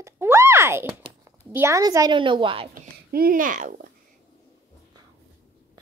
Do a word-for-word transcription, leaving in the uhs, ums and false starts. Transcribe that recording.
Why? Be honest, I don't know why. Now.